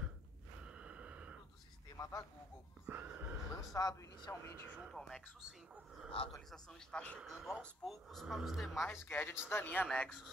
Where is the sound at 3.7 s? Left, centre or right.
Left.